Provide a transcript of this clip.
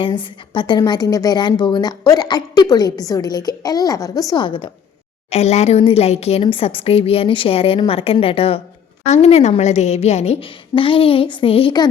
Friends, പത്തരമാറ്റിന്റെ വരാൻ പോകുന്ന ഒരു അടിപൊളി എപ്പിസോഡിലേക്ക് എല്ലാവർക്കും സ്വാഗതം. എല്ലാവരും ഒന്ന് ലൈക്ക് ചെയ്യാനും സബ്സ്ക്രൈബ് ചെയ്യാനും ഷെയർ ചെയ്യാനും മറക്കണ്ട കേട്ടോ. അങ്ങനെ നമ്മൾ ദേവയാനി നയനയെ സ്നേഹിക്കാൻ